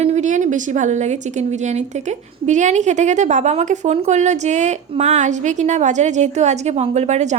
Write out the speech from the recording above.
বিরিয়ানি বেশি ভালো লাগে চিকেন বিরিয়ানির থেকে। বিরিয়ানি খেতে খেতে বাবা আমাকে ফোন করলো যে মা আসবে কি না বাজারে, যেহেতু আজকে মঙ্গলবারে।